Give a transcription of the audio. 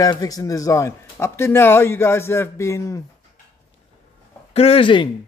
Graphics and design. Up to now, you guys have been cruising.